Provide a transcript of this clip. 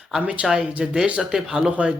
আমি চাই যে দেশ যাতে ভালো হয়।